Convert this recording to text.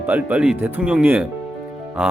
빨리빨리 대통령님.